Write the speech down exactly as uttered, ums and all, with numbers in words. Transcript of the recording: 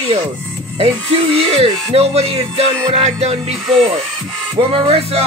In two years, nobody has done what I've done before. Well, Marissa.